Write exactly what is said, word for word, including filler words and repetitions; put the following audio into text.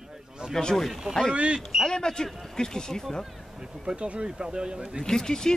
Bien joué. Allez, allez Mathieu. Qu'est-ce qu'il siffle là? Il faut pas être en jeu, il part derrière. Mais qu'est-ce qu'il siffle?